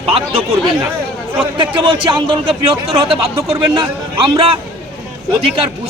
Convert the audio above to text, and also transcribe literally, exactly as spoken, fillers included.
বাধ্য করবেন না। প্রত্যেককে বলছি, আন্দোলনকে বৃহত্তর হতে বাধ্য করবেন না। আমরা অধিকার।